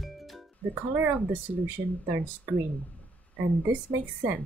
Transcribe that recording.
The color of the solution turns green, and this makes sense.